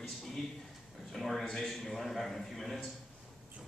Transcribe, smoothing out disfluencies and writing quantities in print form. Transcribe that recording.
Speed, which is an organization you'll learn about in a few minutes.